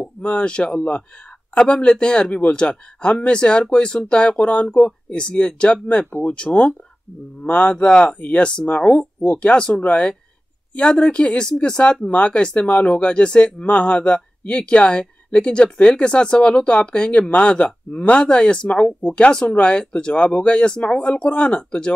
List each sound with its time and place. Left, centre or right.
0.2 s speech: centre